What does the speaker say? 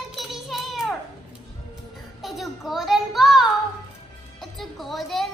Kitty's hair. It's a golden ball. It's a golden.